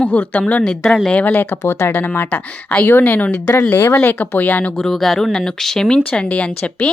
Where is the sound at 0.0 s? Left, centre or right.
Centre.